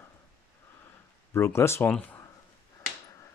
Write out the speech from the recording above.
Broke this one.